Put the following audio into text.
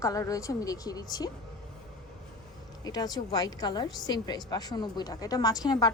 Colour রয়েছে, আমি দেখিয়ে দিচ্ছি। এটা হচ্ছে white colour, same price 590 টাকা। এটা মাঝখানে।